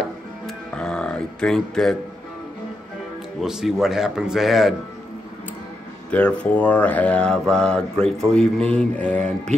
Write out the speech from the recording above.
I think that we'll see what happens ahead. Therefore, have a grateful evening and peace.